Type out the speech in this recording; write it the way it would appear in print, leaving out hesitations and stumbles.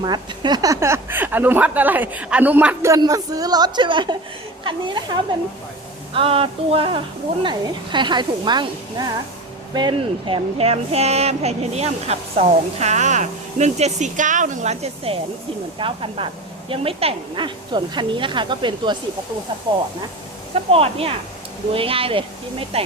มัติ อนุมัติอะไร อนุมัติเงินมาซื้อรถใช่ไหม คันนี้นะคะเป็น ตัวรุ่นไหนใครทายถูกมั่งนะคะเป็นแถมแถมแถมไทเทเนียมขับ 2 ค่ะ 1749 1,749,000 บาท ยังไม่แต่งนะ ส่วนคันนี้นะคะก็เป็นตัว4ประตูสปอร์ตนะ สปอร์ตเนี่ย ดูง่ายๆเลยที่ไม่แต่ง